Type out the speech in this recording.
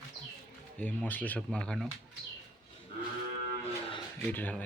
এই মশলা সব মাখানো, এটা।